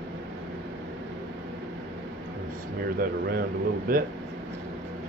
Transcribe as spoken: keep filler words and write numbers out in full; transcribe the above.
Smear that around a little bit.